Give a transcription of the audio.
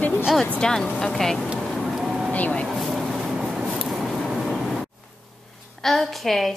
Oh, it's done. Okay. Anyway. Okay,